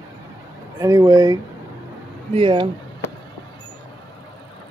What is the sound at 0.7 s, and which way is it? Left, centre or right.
Speech, centre.